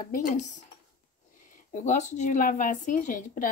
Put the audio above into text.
Rabinhos. Eu gosto de lavar assim, gente, pra